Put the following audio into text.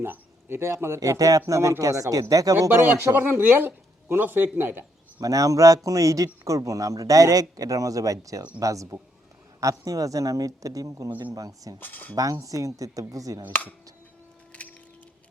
না, এটাই আপনাদের এটাই আপনাদেরকে আজকে দেখাবো একবারে প্রমাণ সহ। 100% রিয়েল, কোনো ফেক না এটা। মানে আমরা কোনো এডিট করব না, আমরা ডাইরেক্ট এটার মাঝে বাজবো। আপনি বাজেন, আমি তো ডিম কোনোদিন ভাঙছি না, ভাঙছি কিন্তু এটা বুঝি না বেশি একটা।